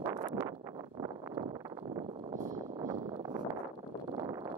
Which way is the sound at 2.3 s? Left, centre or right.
Right.